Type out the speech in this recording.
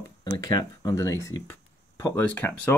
And a cap underneath. You pop those caps off.